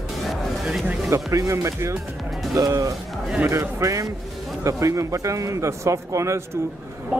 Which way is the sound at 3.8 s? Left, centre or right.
Right.